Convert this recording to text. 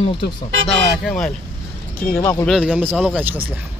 090. Давай aka, mayli. Kimga ma'qul bo'ladigan bo'lsa, aloqaga chiqasizlar.